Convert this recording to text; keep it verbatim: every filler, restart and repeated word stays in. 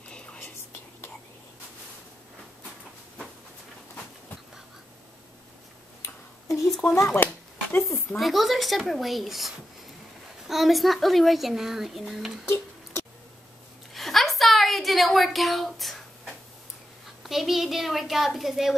Where's the scaredy cat? And he's going that way. This is not. They go their separate ways. Um, it's not really working out, you know. Get, get. I'm sorry it didn't work out. Maybe it didn't work out because they